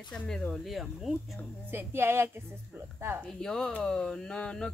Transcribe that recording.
Esa me dolía mucho. Sentía ella que se explotaba. Y yo no.